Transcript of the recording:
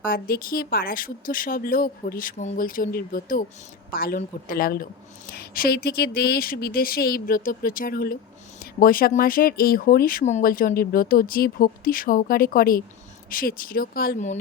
দেখে পাড়াশুদ্ধ সব লোক হরিশ মঙ্গলচণ্ডীর ব্রত পালন করতে লাগলো। সেই থেকে দেশ বিদেশে এই ব্রত প্রচার হলো। বৈশাখ মাসের এই হরিশ মঙ্গলচণ্ডীর ব্রত যে ভক্তি সহকারে করে সে চিরকাল মনে।